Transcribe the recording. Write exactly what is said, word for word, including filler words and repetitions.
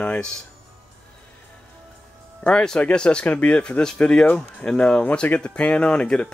Nice. Alright, so I guess that's gonna be it for this video. And uh, once I get the pan on and get it